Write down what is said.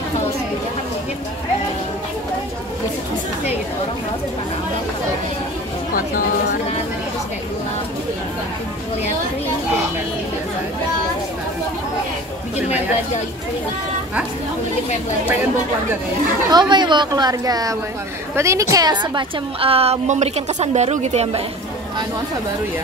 Kalau sebelumnya kan mungkin gosip-gosipnya gitu, orang malas ke Tanah Abang karena kotor, terus kayak gelap gitu kan. Ngeliat ini kayak pengen bikin pengen belanja lagi. Hah? Bikin pengen belanja. Pengen bawa keluarga kayaknya. Oh, pengen bawa keluarga. Berarti ini kayak semacam memberikan kesan baru gitu ya, Mbak ya? Nuansa baru ya.